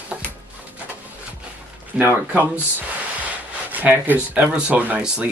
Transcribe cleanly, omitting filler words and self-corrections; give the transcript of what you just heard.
Now it comes packaged ever so nicely.